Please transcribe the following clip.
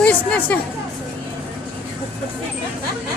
Wish na siya.